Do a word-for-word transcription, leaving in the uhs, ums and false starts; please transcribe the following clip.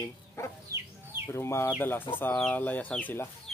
Pero madalas nasa layasan sila.